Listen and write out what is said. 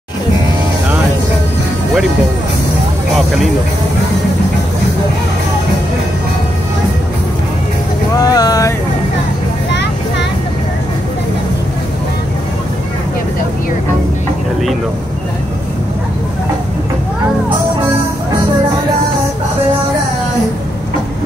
Nice. Wedding boat. Wow, qué lindo. Bye. Qué lindo.